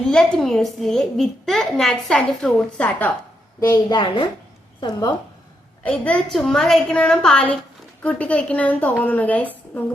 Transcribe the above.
Millet muesli with nuts and fruits ആട്ടോ. ദേ ഇതാണ് സംഭവം. ഇത് ചുമ്മാ കഴിക്കണോ പാലിൽ കൂട്ടി കഴിക്കണമെന്ന് തോന്നുന്നു ഗൈസ്. നമുക്ക്.